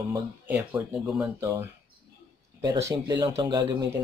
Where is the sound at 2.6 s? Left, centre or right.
Centre.